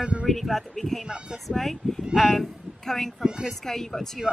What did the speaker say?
We're really glad that we came up this way. Coming from Cusco, you've got two